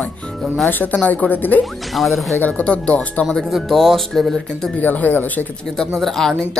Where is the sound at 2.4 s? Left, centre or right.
Centre.